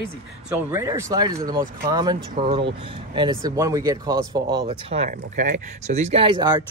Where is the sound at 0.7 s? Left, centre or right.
Centre.